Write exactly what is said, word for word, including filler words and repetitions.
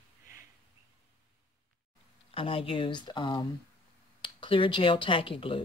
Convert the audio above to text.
And I used um, clear gel tacky glue.